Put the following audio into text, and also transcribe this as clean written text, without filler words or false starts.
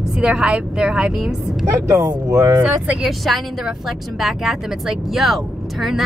See their high beams? That don't work. So it's like you're shining the reflection back at them. It's like, yo, turn that.